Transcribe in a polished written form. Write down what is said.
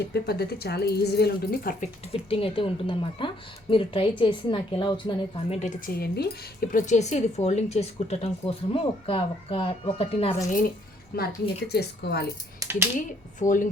చెప్పే పద్ధతి చాలా ఈజీ వేలో ఉంటుంది, పర్ఫెక్ట్ ఫిట్టింగ్ అయితే ఉంటుందన్నమాట. మీరు ట్రై చేసి నాకు ఎలా వచ్చింది అనేది కామెంట్ అయితే చేయండి. ఇప్పుడు వచ్చేసి ఇది ఫోల్డింగ్ చేసి కుట్టడం కోసము 1.5 వేని మార్కింగ్ అయితే చేసుకోవాలి. ఇది ఫోల్డింగ్.